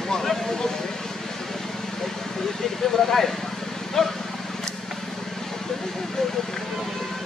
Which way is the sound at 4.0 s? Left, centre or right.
Centre.